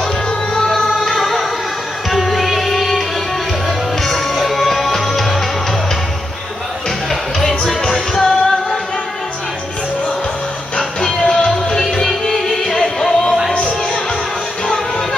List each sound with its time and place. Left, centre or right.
0.6 s music: centre
8.1 s music: centre
10.8 s music: centre